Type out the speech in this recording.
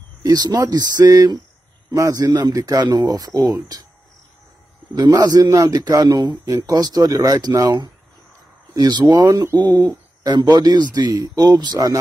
It's not the same Mazi Nnamdi Kanu of old. The Mazi Nnamdi Kanu in custody right now is one who embodies the hopes and